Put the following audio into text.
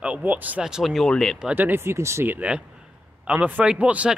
What's that on your lip? I don't know if you can see it there. I'm afraid what's that